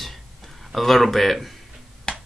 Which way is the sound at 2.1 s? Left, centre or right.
Left.